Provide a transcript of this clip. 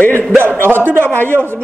Dak, hok tu dak payoh.